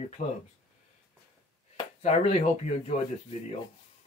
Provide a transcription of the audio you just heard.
Your clubs. So I really hope you enjoyed this video.